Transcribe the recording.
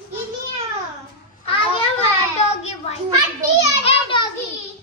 ये नहीं है। आ गया हमारा डॉगी भाई। हड्डी है डॉगी।